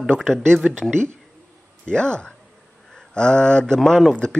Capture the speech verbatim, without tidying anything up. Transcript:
Doctor David Ndii, yeah, uh, the man of the people.